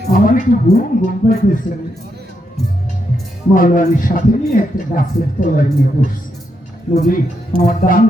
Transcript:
আমার একটু ঘুম ঘুম পাইতেছে। মাওলা আলীর সাথে নিয়ে একটা গাছের তলায় নিয়ে বসছে। নবী, আমার ডান।